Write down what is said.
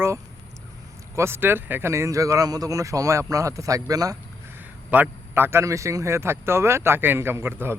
কষ্টের, এখানে এনজয় করার মতো কোনো সময় আপনার হাতে থাকবে না। বাট টাকার মেশিন হয়ে থাকতে হবে, টাকা ইনকাম করতে হবে।